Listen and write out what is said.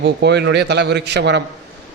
கோயிலினுடைய தல விருட்ச மரம்.